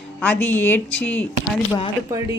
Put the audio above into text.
అది ఏడ్చి, అది బాధపడి.